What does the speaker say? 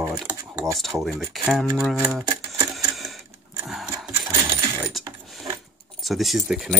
Whilst holding the camera. Come on, right. So this is the